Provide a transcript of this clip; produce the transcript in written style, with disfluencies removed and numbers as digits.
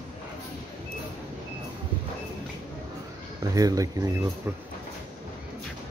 Here like you have.